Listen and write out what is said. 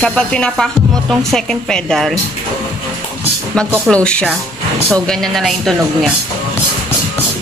Kapag tinapakan mo tong second pedal, magko-close siya. So, ganyan na lang yung tunog niya.